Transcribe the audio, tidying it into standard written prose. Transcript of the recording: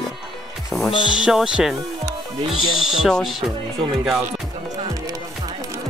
什么休闲？休闲，所以我们应该要。